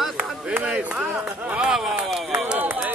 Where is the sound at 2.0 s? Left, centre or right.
Centre.